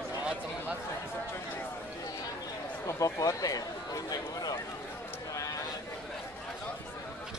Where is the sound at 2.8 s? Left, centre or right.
Left.